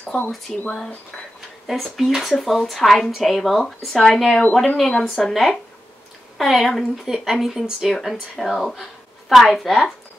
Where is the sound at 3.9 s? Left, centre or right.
Centre.